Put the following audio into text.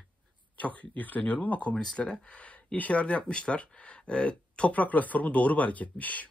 Çok yükleniyorum ama komünistlere. İyi şeyler de yapmışlar. Toprak reformu doğru bir hareketmiş.